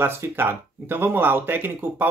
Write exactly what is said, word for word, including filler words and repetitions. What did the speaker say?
Classificado. Então vamos lá, o técnico Paulo